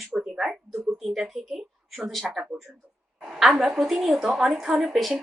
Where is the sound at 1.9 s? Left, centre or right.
Centre.